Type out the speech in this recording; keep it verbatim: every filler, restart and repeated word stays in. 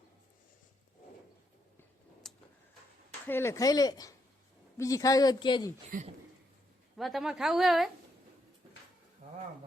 ખાઈ લે, ખાઈ લે, બીજી ખાવી હોય તો કેજી. બા, તમારે ખાવું હે હવે? હા.